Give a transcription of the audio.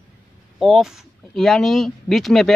Of यानी बीच में।